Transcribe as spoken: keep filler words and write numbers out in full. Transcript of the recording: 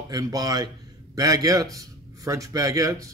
And buy baguettes, French baguettes.